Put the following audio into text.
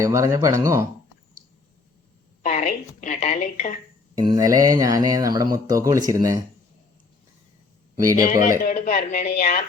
പറഞ്ഞ പിണങ്ങോ? പറയ്, ഇങ്ങട്ടാലേക്ക. ഇന്നലെ ഞാൻ നമ്മുടെ മുത്തോക്ക് വിളിച്ചിരുന്നു, വീഡിയോ കോള്. എന്നോട് പറഞ്ഞാണ് ഞാൻ.